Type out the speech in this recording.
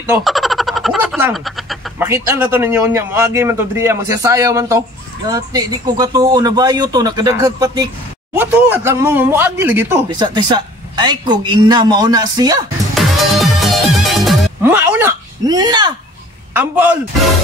To. Hulat lang. Makita na to ninyo unya, moagi man to diriya, magsasayaw man to. Yati, di ko katuo na bayo to, nakadaghag patik. Watuhat lang mo, moagi lagi to. Tisa, tisa. Ay, kog ingna mauna siya. Mauna! Na! Ambol!